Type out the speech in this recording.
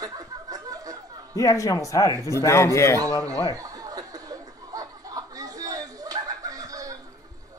He actually almost had it. If his balance was a little other way. He's in. He's in.